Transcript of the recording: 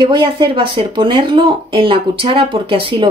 Que voy a hacer va a ser ponerlo en la cuchara porque así lo